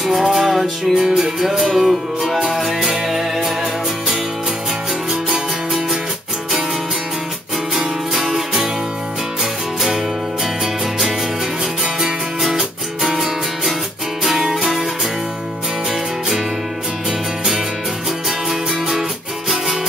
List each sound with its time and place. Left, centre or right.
0.0 s music: centre
5.3 s music: centre
9.4 s music: centre
14.5 s music: centre
18.5 s music: centre